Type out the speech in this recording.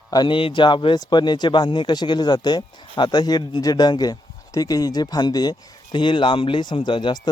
आणि ज्या वेळेस पण याची बांधणी कशी केली जाते, आता ही जी डंग आहे, ठीक आहे, ही जी फांदी आहे, तर ही लांबली समजा जास्त.